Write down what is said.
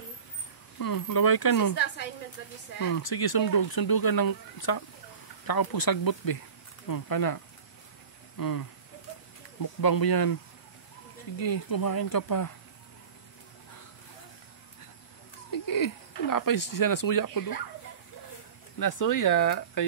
Laway ka no. The assignment that you said. Sige, sundog. Sundugan ng sa tao po sagbot be. Kana. Mukbang mo yan. Sige, kumain ka pa. Sige, napay siya nasuya ko do. Nasuya. Kay.